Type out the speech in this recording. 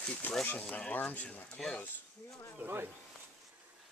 Keep brushing my arms and my clothes. Right.